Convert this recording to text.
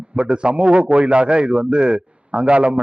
But சமூக கோயிலாக இது வந்து அங்காளம்மன்.